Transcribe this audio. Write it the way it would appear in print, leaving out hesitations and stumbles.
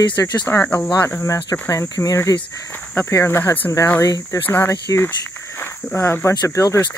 There just aren't a lot of master plan communities up here in the Hudson Valley. There's not a huge bunch of builders.